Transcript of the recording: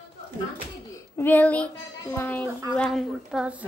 Really, my grandpa's.